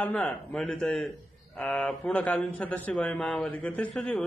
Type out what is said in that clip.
सालमा मैले चाहिँ पूर्णकालीन सदस्य भएँ माओवादीको। त्यसपछि।